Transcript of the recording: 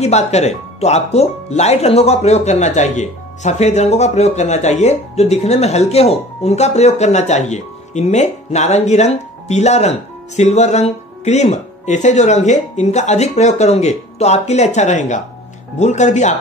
की बात करें तो आपको लाइट रंगों का प्रयोग करना चाहिए, सफेद रंगों का प्रयोग करना चाहिए, जो दिखने में हल्के हो उनका प्रयोग करना चाहिए। इनमें नारंगी रंग, पीला रंग, सिल्वर रंग, क्रीम, ऐसे जो रंग है इनका अधिक प्रयोग करोगे तो आपके लिए अच्छा रहेगा। भूल कर भी आप।